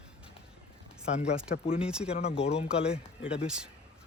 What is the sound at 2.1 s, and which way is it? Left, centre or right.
Speech, left.